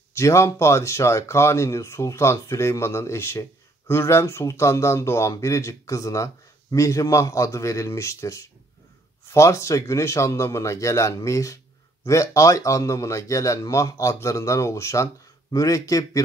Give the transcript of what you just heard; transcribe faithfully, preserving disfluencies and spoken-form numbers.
Cihan Padişahı Kanuni Sultan Süleyman'ın eşi Hürrem Sultan'dan doğan biricik kızına Mihrimah adı verilmiştir. Farsça güneş anlamına gelen Mihr ve ay anlamına gelen Mah adlarından oluşan mürekkep bir